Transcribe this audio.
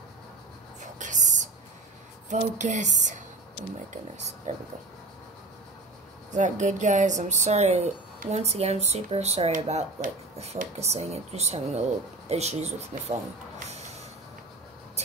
Focus. Focus. Oh my goodness. There we go. Is that good, guys? I'm sorry. Once again, I'm super sorry about like the focusing and just having a little issues with my phone.